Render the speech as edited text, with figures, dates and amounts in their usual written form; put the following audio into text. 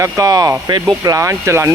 แล้วก็ Facebook ร้านจรัญ